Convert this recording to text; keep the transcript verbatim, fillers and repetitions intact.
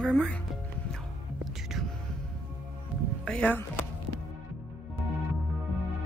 More. But yeah.